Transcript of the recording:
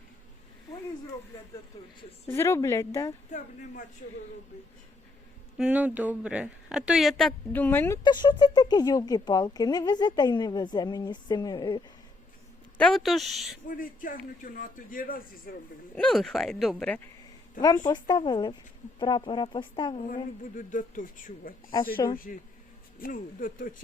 Вони зроблять до того часу. Зроблять, да? Там нема чого робити. Ну, добре. А то я так думаю, ну та що це таке, ёлки-палки? Не везе та й не везе мені з цими. Та отож, Вони тягнуть воно, а тоді раз і зробили. Ну і хай, добре. Вам поставили, прапора поставили. Вони будуть доточувати. А що? Сережі, ну, доточити.